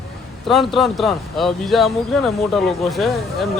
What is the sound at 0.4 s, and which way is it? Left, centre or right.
Speech, centre.